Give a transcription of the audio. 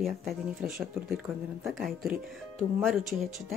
ಹಾಕ್ತಾಯಿದ್ದೀನಿ ಫ್ರೆಶ್ ಆಗಿ ತುರಿದಿಟ್ಕೊಂಡಿರೋಂಥ ಕಾಯಿ ತುರಿ, ತುಂಬ ರುಚಿ ಹೆಚ್ಚುತ್ತೆ.